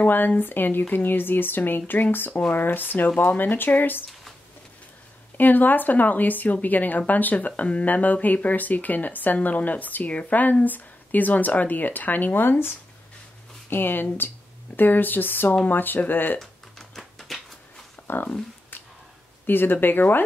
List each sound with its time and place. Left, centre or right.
0.0 s speech: left
5.4 s speech: left
16.3 s typing: centre
18.0 s speech: left
19.4 s speech: left